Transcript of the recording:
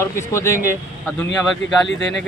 और किसको देंगे? और दुनिया भर की गाली देने के।